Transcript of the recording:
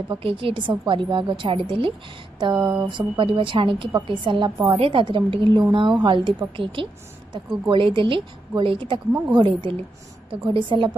ପକେଇକି ଏଠି ସବୁ ପରିବା ଆଗ ଛାଡ଼ିଦେଲି। ତ ସବୁ ପରିବା ଛାଣିକି ପକେଇ ସାରିଲା ପରେ ତା ଦେହରେ ମୁଁ ଟିକେ ଲୁଣ ଆଉ ହଳଦୀ ପକେଇକି ତାକୁ ଗୋଳେଇ ଦେଲି। ଗୋଳେଇକି ତାକୁ ମୁଁ ଘୋଡ଼େଇ ଦେଲି। ତ ଘୋଡ଼େଇ ସାରିଲା।